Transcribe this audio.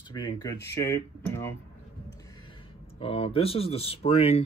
To be in good shape, you know. This is the spring.